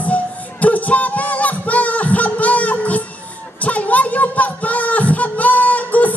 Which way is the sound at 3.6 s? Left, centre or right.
Left.